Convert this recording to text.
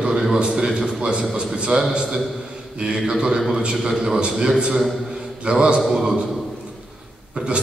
Которые вас встретят в классе по специальности и которые будут читать для вас лекции, для вас будут предоставлены.